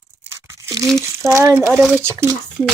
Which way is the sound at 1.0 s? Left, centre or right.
Right.